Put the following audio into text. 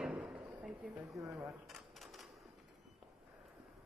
Thank you. Thank you very much.